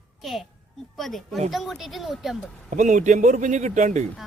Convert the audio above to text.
K 30. മൊത്തം കൂട്ടിയിട്ട് 150. അപ്പൊ 150 റുപ്യ ഇനി കിട്ടാണ്ട്.